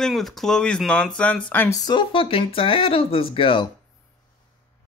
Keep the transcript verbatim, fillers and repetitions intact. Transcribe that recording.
With Chloe's nonsense. I'm so fucking tired of this girl.